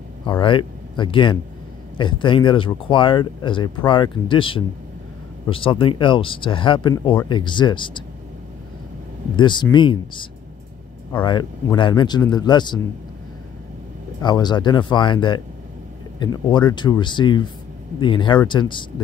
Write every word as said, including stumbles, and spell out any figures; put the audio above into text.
All right. Again, a thing that is required as a prior condition for something else to happen or exist. This means, all right, when I mentioned in the lesson, I was identifying that in order to receive the inheritance,